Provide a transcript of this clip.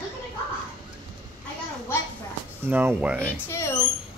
Look what I got. I got a wet brush. No way. Me too.